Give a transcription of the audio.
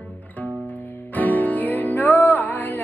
You know I